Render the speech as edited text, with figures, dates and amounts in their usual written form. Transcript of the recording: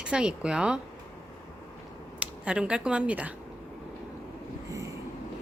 책상이 있고요. 나름 깔끔합니다. 네.